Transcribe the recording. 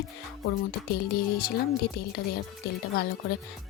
ওর মধ্যে তেল দিয়ে দিয়েছিলাম। দিয়ে তেলটা দেওয়ার পর তেলটা ভালো করে।